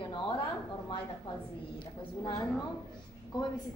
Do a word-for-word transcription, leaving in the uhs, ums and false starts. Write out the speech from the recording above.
Eleonora, ormai da quasi, da quasi un anno. Come vi siete